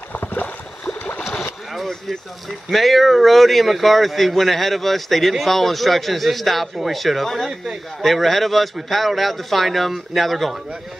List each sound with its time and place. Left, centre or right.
0.2 s boat: left
0.8 s boat: left
2.7 s speech: centre